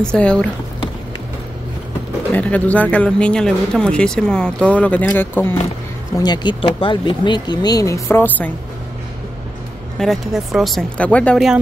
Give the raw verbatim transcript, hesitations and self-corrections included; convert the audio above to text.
quince euros. Mira que tú sabes que a los niños les gusta muchísimo todo lo que tiene que ver con muñequitos, Barbie, Mickey, Minnie, Frozen. Mira, este es de Frozen. ¿Te acuerdas, Brian?